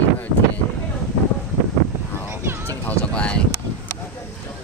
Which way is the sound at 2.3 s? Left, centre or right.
Right.